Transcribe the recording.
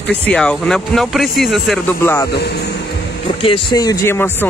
Especial, não precisa ser dublado, porque é cheio de emoções.